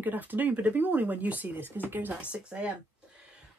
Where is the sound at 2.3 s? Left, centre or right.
Right.